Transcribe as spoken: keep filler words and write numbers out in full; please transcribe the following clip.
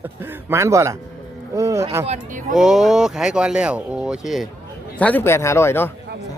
หมานบ่ล่ะ เออเอาโอ้ขายก่อนแล้ว โอเคสามสิบแปดห้าร้อยเนาะ